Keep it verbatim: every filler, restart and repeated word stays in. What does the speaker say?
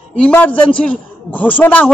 ইমাৰ্জেঞ্চিৰ ঘোষণা।